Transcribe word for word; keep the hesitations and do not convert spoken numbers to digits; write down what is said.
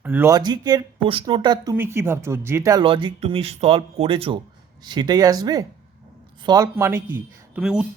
লজিকের প্রশ্নটা তুমি কি ভাবছো, যেটা লজিক তুমি সলভ করেছো সেটাই আসবে? সলভ মানে কি? তুমি।